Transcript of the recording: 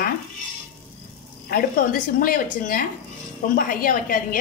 அடுப்பை வந்து சிம்லேயே வச்சுங்க, ரொம்ப ஹையாக வைக்காதீங்க.